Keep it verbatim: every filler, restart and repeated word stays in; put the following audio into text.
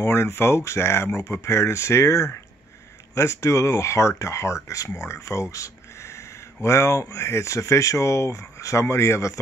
Morning, folks. Admiral Preparedness here. Let's do a little heart-to-heart this morning, folks. Well, it's official. Somebody of authority.